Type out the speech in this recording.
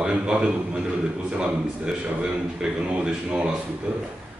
Avem toate documentele depuse la minister și avem, cred că 99%.